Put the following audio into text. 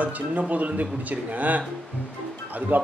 சின்ன போதுலேருந்தே குடிச்சிருக்கேன். அதுக்கப்புறம்.